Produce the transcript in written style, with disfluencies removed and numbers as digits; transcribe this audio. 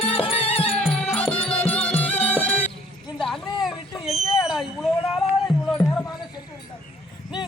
இந்த அன்னையை விட்டு எங்கேடா இவ்வளவு நாளாக இவ்வளவு நேரமாக சென்று விட்டார்? நீ.